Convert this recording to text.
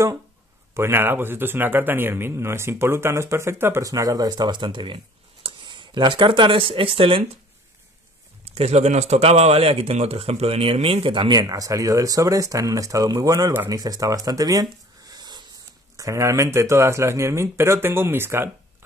Pues nada, pues esto es una carta Near Mint. No es impoluta, no es perfecta, pero es una carta que está bastante bien. Las cartas Excellent, que es lo que nos tocaba, ¿vale? Aquí tengo otro ejemplo de Near Mint, que también ha salido del sobre, está en un estado muy bueno, el barniz está bastante bien. Generalmente todas las Near Mint, pero tengo un miscut.